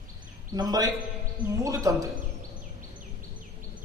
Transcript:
Number 1, मूल तंत्र।